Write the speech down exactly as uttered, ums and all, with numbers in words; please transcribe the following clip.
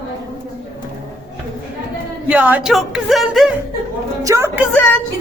Ya çok güzeldi. Çok güzel.